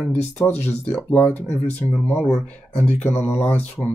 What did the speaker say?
These strategies, they apply to every single malware, and they can analyze from.